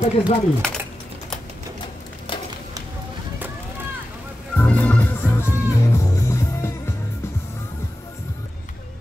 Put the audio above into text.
Będzie z wami.